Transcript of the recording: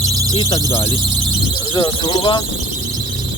І так далі. Зараз голова.